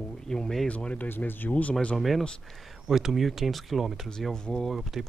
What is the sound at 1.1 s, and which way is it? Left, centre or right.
Speech, left.